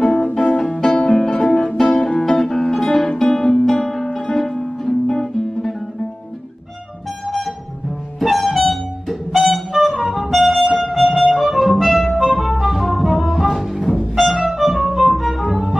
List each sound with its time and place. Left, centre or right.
0.4 s music: centre
2.0 s music: left
2.3 s music: centre
7.2 s a sound: centre
8.2 s music: centre